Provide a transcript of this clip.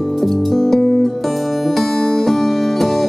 (no speech)